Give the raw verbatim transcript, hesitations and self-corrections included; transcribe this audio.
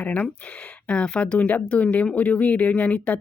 കാരണം ഫതുവിന്റെ അബ്ദുവിന്റെയും ഒരു വീഡിയോ ഞാൻ ഇത്ത.